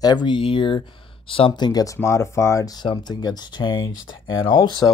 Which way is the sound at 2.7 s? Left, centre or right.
Left.